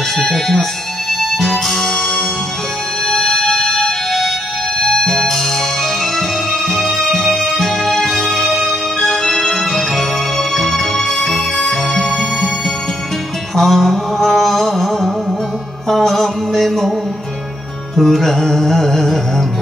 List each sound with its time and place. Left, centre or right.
0.2 s music: centre
6.7 s music: centre
13.6 s mantra: centre
15.9 s music: centre
17.9 s music: centre